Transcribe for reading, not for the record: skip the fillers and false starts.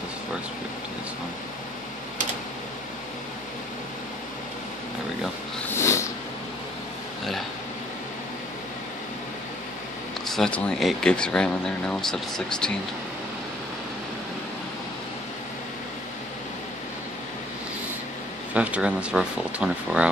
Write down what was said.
This force boot to this one. There we go. So that's only 8 gigs of RAM in there now instead of 16. If I have to run this for a full 24 hours.